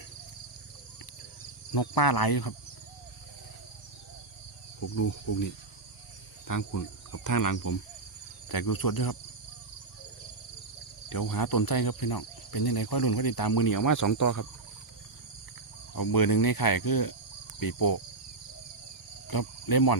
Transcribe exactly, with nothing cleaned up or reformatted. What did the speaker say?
นกป้าไหลายอยู่ครับ พวกดูพวกนี้ ทางคุณกับทางหลังผม แตกดูสดด้วยครับ เดี๋ยวหาต้นใจครับพี่น้อง เป็นยังไงค่อยลุ้นค่อยติดตามมือเหนียวมาสองตัวครับ เอาเบอร์หนึ่งในไข่คือปีโป้ ครับเลมอน